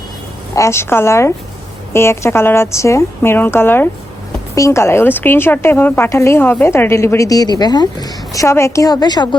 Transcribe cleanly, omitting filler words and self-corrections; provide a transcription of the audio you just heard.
Ash colour, এই একটা colour আছে, maroon colour, pink colour. এগুলো স্ক্রিনশটটা এভাবে পাঠালেই হবে, তারা ডেলিভারি দিয়ে দিবে। হ্যাঁ, সব একই হবে সবগুলো।